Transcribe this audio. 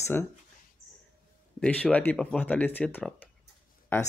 Deixa o like aí pra fortalecer, tropa.